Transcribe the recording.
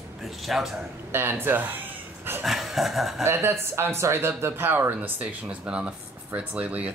It's chow time. And that's, I'm sorry, the power in the station has been on the fritz lately.